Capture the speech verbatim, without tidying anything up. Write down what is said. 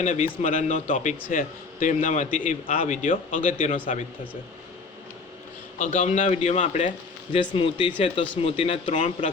અને વિસ્મરણનો ટોપિક છે, તો એમના માટે એ આ વિડીયો અગત્યનો સાબિત થશે. અગાઉના વિડીયોમાં આપણે જે સ્મૃતિ છે, તો સ્મૃતિના ત્રણ પ્રકાર.